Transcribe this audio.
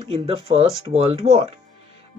In the First World War.